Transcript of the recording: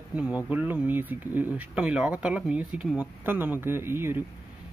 മുകളിലും മ്യൂസിക് ഇഷ്ടം, ഈ ലോകത്തുള്ള മ്യൂസിക് മൊത്തം നമുക്ക് ഈ ഒരു